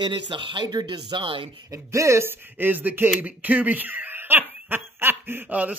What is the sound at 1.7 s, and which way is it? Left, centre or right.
Speech, right.